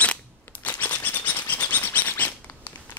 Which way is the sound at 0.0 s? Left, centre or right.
Left.